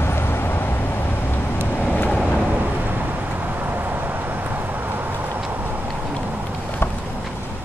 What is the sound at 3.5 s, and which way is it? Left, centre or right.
Vehicle, right.